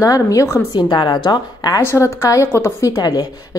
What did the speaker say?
نار 150 درجه، 10 دقائق وطفيت عليه.